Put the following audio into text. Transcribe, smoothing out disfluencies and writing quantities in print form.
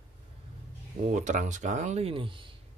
Oh, terang sekali nih.